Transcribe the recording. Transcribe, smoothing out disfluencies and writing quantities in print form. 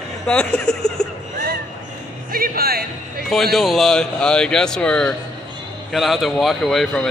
Okay, fine. Okay, fine. Coin don't lie. I guess we're going to have to walk away from it.